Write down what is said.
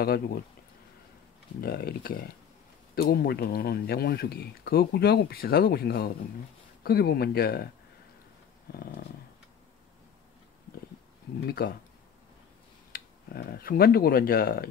가지고 이제 이렇게 뜨거운 물도 노는 냉온수기, 그 구조하고 비슷하다고 생각하거든요. 거기 보면 이제 뭡니까? 순간적으로 이제